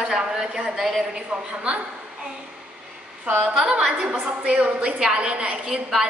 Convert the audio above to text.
عملوا لك إياها الدايلة رونيفا ومحمد. إيه. فطالما انت انبسطتي ورضيتي علينا أكيد بعد.